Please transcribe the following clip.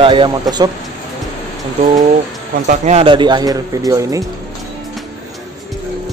Ayah Motoshop. Untuk kontaknya ada di akhir video ini.